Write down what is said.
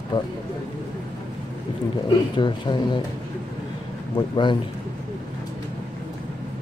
But you can get all the dirt out, like wipe round.